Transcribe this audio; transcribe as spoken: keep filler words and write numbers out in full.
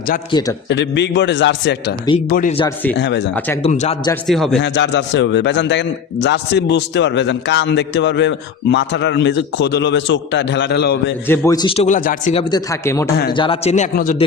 জাত কি এটা? এটা big body jersey একটা। বিগ বডির জার্সি। হ্যাঁ ভাইজান। আচ্ছা, একদম জাত জার্সি হবে। হ্যাঁ, যার জার্সি হবে ভাইজান। দেখেন জার্সি বুঝতে পারবে ভাইজান, কান দেখতে পারবে, মাথাটার মেঝে খোদল হবে, চোখটা ঢেলা ঢেলা হবে। যে বৈশিষ্ট্যগুলো জার্সি গাবিতে থাকে মোটামুটি যারা চেনে এক নজর।